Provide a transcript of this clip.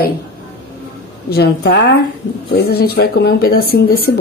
Jantar, depois a gente vai comer um pedacinho desse bolo.